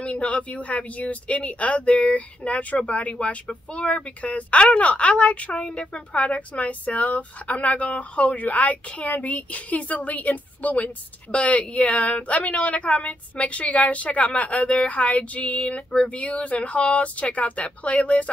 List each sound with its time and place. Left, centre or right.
0.0 s speech: left